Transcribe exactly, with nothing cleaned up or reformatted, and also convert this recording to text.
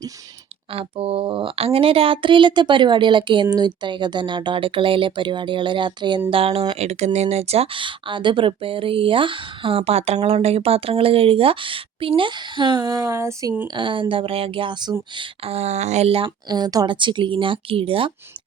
അപ്പോൾ അങ്ങനെ രാത്രിയിലത്തെ പരിപാടികളൊക്കെ എന്നും ഇത്രയൊക്കെ തന്നെ കേട്ടോ. അടുക്കളയിലെ പരിപാടികൾ, രാത്രി എന്താണോ എടുക്കുന്നതെന്ന് വെച്ചാൽ അത് പ്രിപ്പയർ ചെയ്യുക, പാത്രങ്ങളുണ്ടെങ്കിൽ പാത്രങ്ങൾ കഴുകുക, പിന്നെ സിങ് എന്താ പറയുക, ഗ്യാസും എല്ലാം തുടച്ച് ക്ലീനാക്കി ഇടുക.